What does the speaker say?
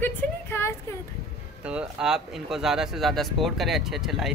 कुछ नहीं खास क्या था। तो आप इनको ज़्यादा से ज़्यादा सपोर्ट करें, अच्छे अच्छे लाइव।